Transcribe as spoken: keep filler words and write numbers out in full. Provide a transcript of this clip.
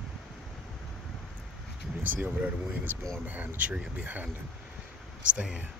You can see over there the wind is blowing behind the tree and behind the stand.